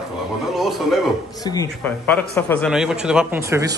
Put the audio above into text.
Tô lavando a louça, né, meu? Seguinte, pai, para o que você tá fazendo aí, vou te levar pra um serviço.